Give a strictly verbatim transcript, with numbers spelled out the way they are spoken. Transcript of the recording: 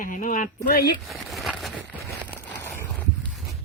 ให้มาวันเมื่ออีก